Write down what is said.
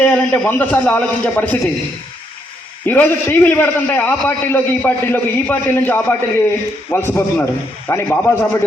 చేయాలంటే 100 సార్లు ఆలోచించే పరిస్థితి. ఈరోజు టీవీలు పెడుతుంటే ఆ పార్టీలోకి, ఈ పార్టీలోకి, ఈ పార్టీ నుంచి ఆ పార్టీకి వలసపోతున్నారు. కానీ బాబాసాహెబ్.